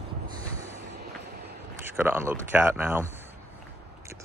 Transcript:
Just gotta unload the cat now. Get